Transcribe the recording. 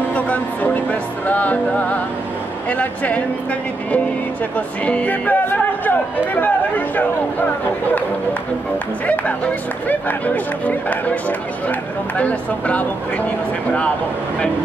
Canzoni per strada e la gente mi dice così. Che bello, Miccio! Che bello, Miccio! Sei bello, Miccio! Sei bello, Miccio! Sei bello, Miccio! Son bello e son bravo, un cretino sembravo.